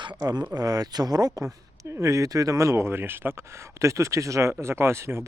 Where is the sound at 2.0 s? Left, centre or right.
Right.